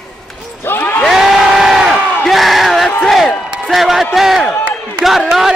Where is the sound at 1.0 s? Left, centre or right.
Centre.